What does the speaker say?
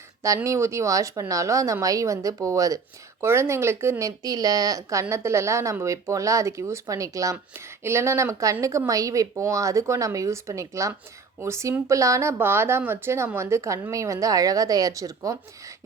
தண்ணி ஊற்றி வாஷ் பண்ணாலும் அந்த மை வந்து போகாது. குழந்தைங்களுக்கு நெத்தியில் கன்னத்துலலாம் நம்ம வைப்போம்ல, அதுக்கு யூஸ் பண்ணிக்கலாம். இல்லைன்னா நம்ம கண்ணுக்கு மை வைப்போம், அதுக்கும் நம்ம யூஸ் பண்ணிக்கலாம். ஒரு சிம்பிளான பாதாம் வச்சு நம்ம வந்து கண்மை வந்து அழகாக தயாரிச்சிருக்கோம்.